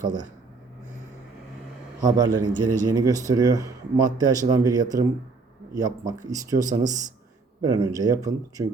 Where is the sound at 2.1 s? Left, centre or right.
Centre.